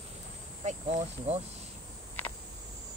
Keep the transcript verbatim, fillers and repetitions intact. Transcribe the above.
はい、ゴシゴシ。